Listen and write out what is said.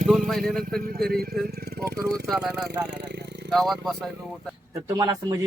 2 महिन्यानंतर मी घरी इथं वॉकरवर चालायला लागलो. चालायला लागला. गावात बसायचो. तर तुम्हाला असं म्हणजे.